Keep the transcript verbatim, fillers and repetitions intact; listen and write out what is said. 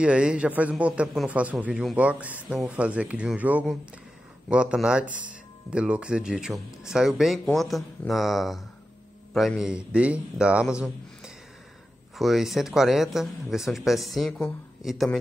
E aí, já faz um bom tempo que eu não faço um vídeo unbox, então vou fazer aqui de um jogo, Gotham Knights Deluxe Edition. Saiu bem em conta na Prime Day da Amazon. Foi cento e quarenta, versão de P S cinco e também